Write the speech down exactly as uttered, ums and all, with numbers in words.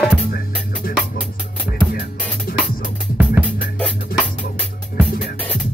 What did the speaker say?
Back in the Minnesota, Minneapolis, Minnesota, Minneapolis, Minnesota, Minneapolis.